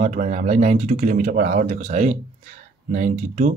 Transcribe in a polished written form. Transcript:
Not भनेर हामीलाई 92 kilometre per hour दिएको छ है, 92।